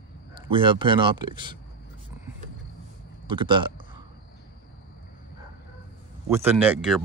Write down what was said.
We have Panoptix. Look at that. With the neck gear.